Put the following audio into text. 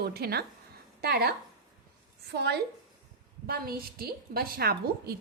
ওঠে না, তারা ফল বা মিষ্টি বা সাবু।